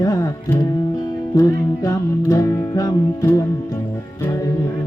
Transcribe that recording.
ยากเข็ญ คุณกำลงคร่ำครวญต่อไป